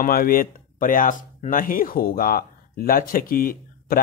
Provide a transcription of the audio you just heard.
समवेत प्रयास नहीं होगा। लक्ष्य की।